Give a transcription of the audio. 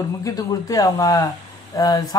ஒரு முக்கியத்துவம் கொடுத்து அவங்க.